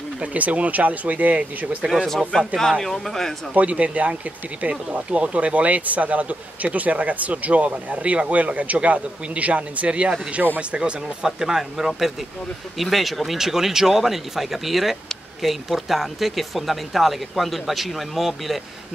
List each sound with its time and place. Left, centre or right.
0.2 s speech: right
2.0 s speech: centre
3.5 s speech: right; by 18.6 s centre